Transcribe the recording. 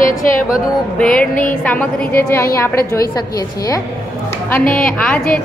જે છે બધું ભેળની સામગ્રી જે છે અહીંયા આપણે જોઈ શકીએ છીએ. અને આ જે